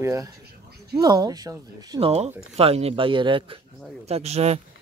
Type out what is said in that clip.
No, 1200 no, fajny bajerek. Także.